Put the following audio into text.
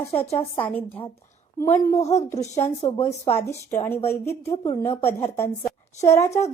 आकाशाच्या सानिध्यात मनमोहक दृश्यांसोबत स्वादिष्ट आणि वैविध्यपूर्ण पदार्थांचं शहराच्या.